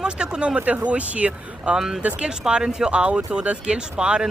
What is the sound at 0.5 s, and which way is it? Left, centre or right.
Speech, right.